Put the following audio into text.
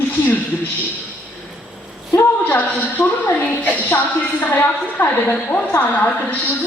İki yüzlü bir şey. Ne olacak şimdi? Torunların şantiyesinde hayatını kaybeden 10 tane arkadaşımızın